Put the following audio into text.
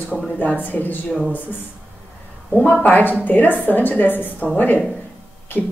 Comunidades religiosas. Uma parte interessante dessa história, que